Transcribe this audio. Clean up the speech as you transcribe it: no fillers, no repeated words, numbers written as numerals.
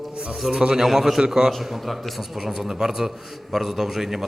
stworzenia umowy, tylko... Nasze kontrakty są sporządzone bardzo, bardzo dobrze i nie ma.